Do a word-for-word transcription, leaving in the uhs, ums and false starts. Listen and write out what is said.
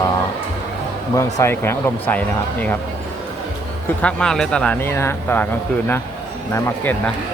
เมืองไซแขวงอุดมไซนะครับนี่ครับ คึกคักมากเลยตลาดนี้นะฮะตลาดกลางคืนนะ night market นะ